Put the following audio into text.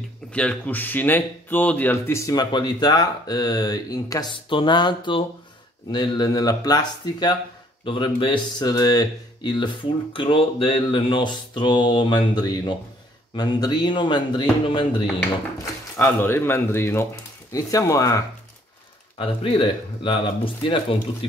Che è il cuscinetto di altissima qualità, incastonato nella plastica, dovrebbe essere il fulcro del nostro mandrino. Mandrino, mandrino, mandrino. Allora, il mandrino. Iniziamo ad aprire la bustina con tutti.